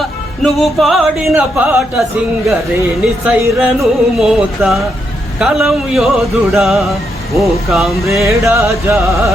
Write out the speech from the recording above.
నువ్వు పాడిన పాట సింగరేణి సైరను మోత. కలం యోధుడా ఓ కామ్రేడా.